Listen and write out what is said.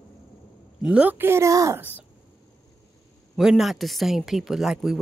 Look at us. We're not the same people like we were.